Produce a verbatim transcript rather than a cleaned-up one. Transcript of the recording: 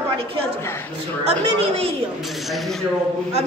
Everybody cares about. A mini medium. A